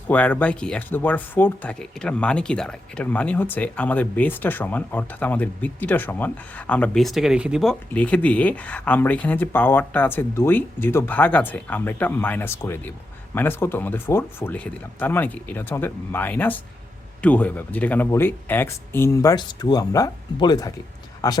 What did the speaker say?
Square by কি x to the power four থাকে, এটার মানে কি দাঁড়ায়? এটার মানে হচ্ছে আমাদের বেসটা সমান, অর্থাৎ আমাদের ভিত্তিটা সমান। আমরা বেসটাকে রেখে দিব, রেখে দিয়ে আমরা এখানে যে পাওয়ারটা আছে 2, যেহেতু ভাগ আছে, আমরা একটা মাইনাস করে দিব। মাইনাস কত? আমাদের 4, 4 লিখে দিলাম। তার মানে কি এটা হচ্ছে আমাদের -2 হয়ে যাবে, যেটাকে আমরা বলি এক্স ইনভার্স 2 আমরা বলে থাকি। আশা।